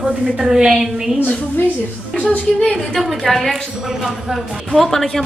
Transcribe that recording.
Ότι με τρελαίνει. Σε φοβίζει αυτό. Έξω το σκηνή, γιατί έχουμε κι άλλοι έξω το μπαλκόνι, θα φεύγουμε. Πω, Παναγία.